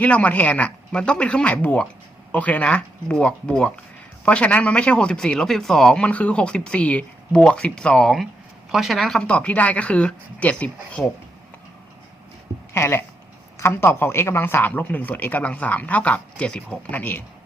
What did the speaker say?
ที่เรามาแทนอ่ะ มันต้องเป็นเครื่องหมายบวก โอเคนะ บวกบวก เพราะฉะนั้นมันไม่ใช่64ลบ12มันคือ64บวก12เพราะฉะนั้นคำตอบที่ได้ก็คือ76แค่แหละคำตอบของ x กำลัง3ลบ1ส่วน x กำลัง3เท่ากับ76นั่นเอง